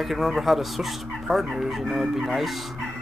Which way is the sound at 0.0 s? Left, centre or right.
Centre.